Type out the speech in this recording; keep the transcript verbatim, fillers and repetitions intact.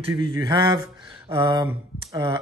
T V you have. Um, uh,